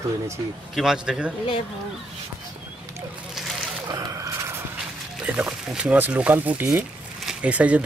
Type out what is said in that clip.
এনেছি। কি মাছ দেখে দে। লেবু। এই দেখো পুঁটি মাছ, লোকাল পুঁটি, এই সাইজের।